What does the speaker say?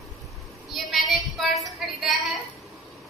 ये मैंने एक पर्स खरीदा है।